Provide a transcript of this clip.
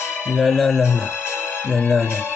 La la la la la la la.